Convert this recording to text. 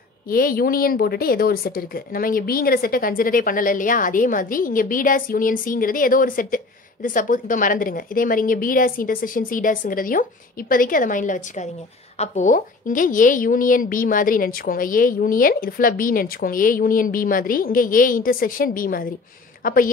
A union போட்டுட்டு ஏதோ ஒரு செட் இருக்குது. நம்ம இங்கே பிங்கிற செட்டை கன்சிடரே பண்ணலை இல்லையா? அதே மாதிரி இங்கே B dash union சிங்கிறது ஏதோ ஒரு செட்டு. இது சப்போஸ் இப்போ மறந்துடுங்க. இதே மாதிரி இங்கே B dash intersection C டேஷ்ங்கிறதையும் இப்போதைக்கு அதை மைண்டில் வச்சுக்காதீங்க. அப்போது இங்கே A union B மாதிரி நினச்சிக்கோங்க. ஏ யூனியன் இது ஃபுல்லாக பி நினச்சிக்கோங்க. A union B மாதிரி, இங்கே A intersection B மாதிரி. அப்போ.